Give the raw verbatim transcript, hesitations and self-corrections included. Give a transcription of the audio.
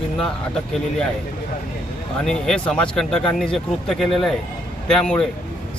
अटक केलेली आहे आणि हे समाजकंटकांनी जे कृत्य केलेलं आहे त्यामुळे.